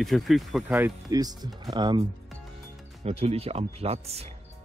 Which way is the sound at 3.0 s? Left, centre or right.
Right.